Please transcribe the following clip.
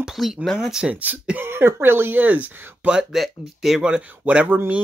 Complete nonsense. It really is. But that they're going to, whatever means.